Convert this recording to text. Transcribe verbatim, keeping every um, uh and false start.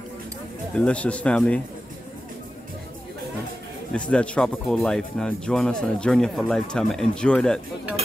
Delicious family. This is that tropical life. Now join us on a journey of a lifetime. Enjoy that.